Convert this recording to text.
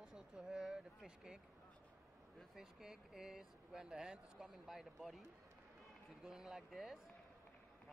Also to her the fish kick. The fish kick is when the hand is coming by the body. She's going like this.